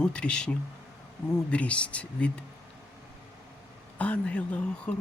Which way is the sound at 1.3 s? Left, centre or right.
Centre.